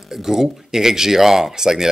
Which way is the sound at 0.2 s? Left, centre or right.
Centre.